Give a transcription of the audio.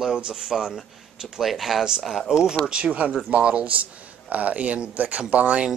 Loads of fun to play. It has over 200 models in the combined.